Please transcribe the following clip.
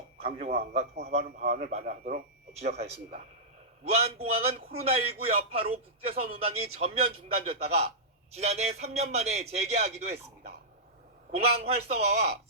광주공항과 통합하는 방안을 마련하도록 지적하였습니다. 무안공항은 코로나19 여파로 국제선 운항이 전면 중단됐다가 지난해 3년 만에 재개하기도 했습니다. 공항 활성화와